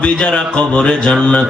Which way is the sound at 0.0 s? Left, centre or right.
Left.